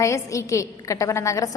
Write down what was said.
Pius EK, Kattappana നഗരസഭ.